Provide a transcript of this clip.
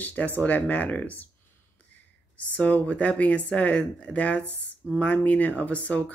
That's all that matters. So with that being said, that's my meaning of a soul.